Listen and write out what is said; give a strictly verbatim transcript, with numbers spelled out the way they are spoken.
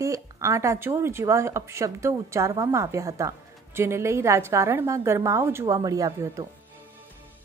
આટાચોર જેવા અપશબ્દો ઉચ્ચારવામાં આવ્યા હતા, જેને લઈ રાજકારણમાં ગરમાવો જોવા મળી આવ્યો હતો.